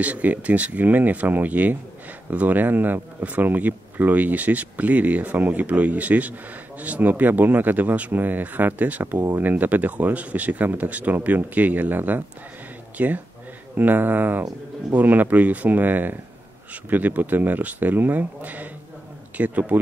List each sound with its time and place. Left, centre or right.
0.0 s speech: right